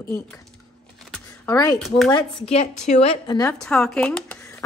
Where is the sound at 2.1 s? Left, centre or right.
Left.